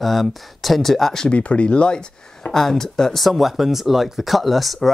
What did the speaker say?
tend to actually be pretty light, and some weapons like the cutlass are